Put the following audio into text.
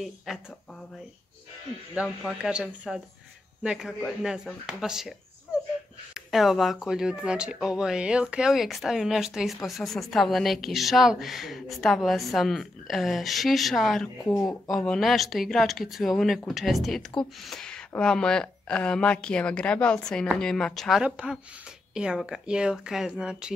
I eto, ovaj, da vam pokažem sad nekako, ne znam, baš je. Evo ovako, ljudi, znači ovo je jelka. Ja uvijek stavim nešto ispod, sad sam stavila neki šal, stavila sam šišarku, ovo nešto, igračkicu i ovu neku čestitku. Vamo je Makijeva grebalca i na njoj ima čarapa. I evo ga, jelka je znači.